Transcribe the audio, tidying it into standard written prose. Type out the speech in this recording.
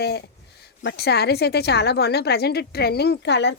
But saris అయితే చాలా బాగున్నాయి. Present trending colour.